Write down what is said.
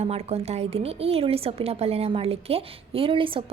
ಮಾಡ್ಕೊತಾ ಇದ್ದೀನಿ. ಈ ಈರುಳ್ಳಿ ಸೊಪ್ಪಿನ ಪಲ್ಯನ ಮಾಡಲಿಕ್ಕೆ ಈರುಳ್ಳಿ ಸೊಪ್ಪು.